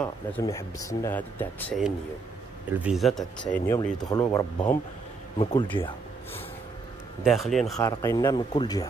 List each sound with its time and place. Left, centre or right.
0.0 s speech: centre
7.2 s speech: centre
7.8 s speech: centre